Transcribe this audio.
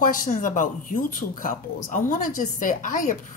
Questions about YouTube couples. I want to just say I